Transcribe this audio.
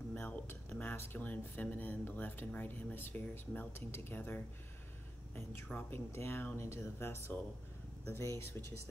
Melt the masculine and feminine, the left and right hemispheres melting together and dropping down into the vessel, the vase, which is